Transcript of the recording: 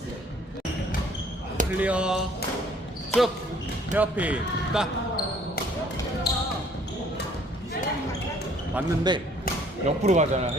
클리어. 쭉. 헤어핀. 딱. 맞는데 옆으로 가잖아.